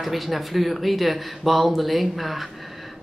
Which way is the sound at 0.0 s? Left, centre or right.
Centre.